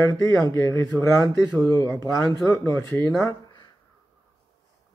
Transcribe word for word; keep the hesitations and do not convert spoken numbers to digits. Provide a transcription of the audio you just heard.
Anche i ristoranti solo a pranzo, no a cena.